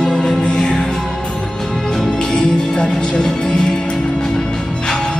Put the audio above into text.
Amore mio, chi t'accetti.